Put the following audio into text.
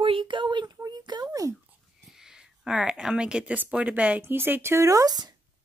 Where you going? Where you going? All right, I'm going to get this boy to bed. Can you say toodles?